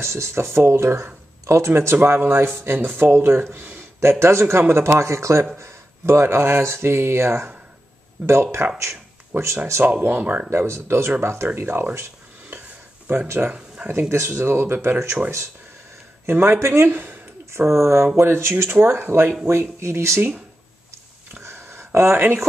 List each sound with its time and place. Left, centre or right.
0.0 s speech: right
2.0 s speech: right
8.7 s a sound: right
10.0 s speech: right
10.5 s speech: right
13.4 s speech: right
13.8 s speech: right
16.3 s speech: right
17.5 s speech: right
20.2 s speech: right
21.4 s a sound: right